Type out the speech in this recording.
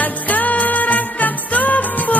Kerangkap tumbuh.